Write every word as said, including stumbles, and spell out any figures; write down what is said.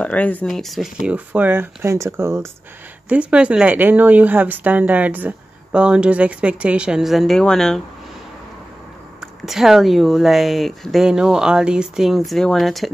What resonates with you? Four Pentacles. This person, like, they know you have standards, boundaries, expectations, and they wanna tell you, like, they know all these things. They wanna t-